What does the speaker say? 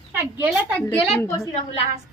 ता गेले त गेले पोसी रहुला।